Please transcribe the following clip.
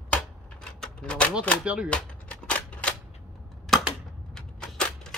Mais normalement, t'avais perdu. Hein.